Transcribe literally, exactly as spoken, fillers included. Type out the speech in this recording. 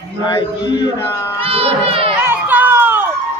Regina. Let's go!